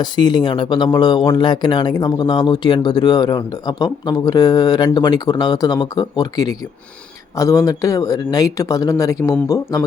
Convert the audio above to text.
Ceiling ആണ്. ഇപ്പം നമ്മൾ 1 ലാക്കിനാണെങ്കിൽ നമുക്ക് 480 രൂപ വരെ ഉണ്ട്. അപ്പം നമുക്കൊരു 2 മണിക്കൂറിനകത്ത് നമുക്ക് വർക്കിരിക്കും. അത് വന്നിട്ട് നൈറ്റ് 11:30-ക്ക് മുമ്പ് നമുക്ക്.